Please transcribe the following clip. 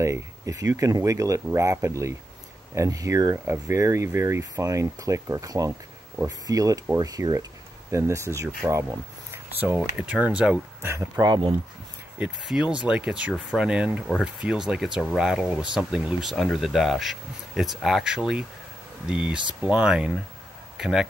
If you can wiggle it rapidly and hear a very, very fine click or clunk, or feel it or hear it, then this is your problem. So it turns out the problem, it feels like it's your front end, or it feels like it's a rattle with something loose under the dash. It's actually the spline connecting.